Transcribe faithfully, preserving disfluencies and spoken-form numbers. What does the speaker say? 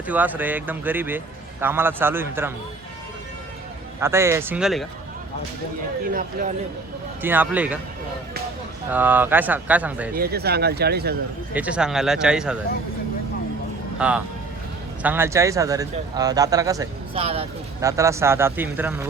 ती वासर आहे, एकदम गरीब आहे, कामाला चालू आहे मित्रांनो. आता हे सिंगल आहे का? तीन आपले आले. तीन आपले आहे का? अं, काय सांग काय सांगताय? याचे सांगाल चाळीस हजार. याचे सांगायला चाळीस हजार. हां, सांगायला चाळीस हजार आहे. अं, दाताला कसं आहे? सहा. दाताला सहा दाती मित्रांनो.